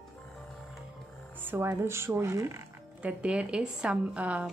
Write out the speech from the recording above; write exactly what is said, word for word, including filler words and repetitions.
So I will show you that there is some uh,